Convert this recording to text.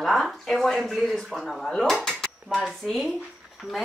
Εγώ εν πλήρης να βάλω μαζί με.